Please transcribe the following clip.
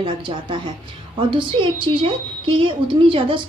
लग जाता है। और दूसरी एक चीज़ है कि ये उतनी ज़्यादा।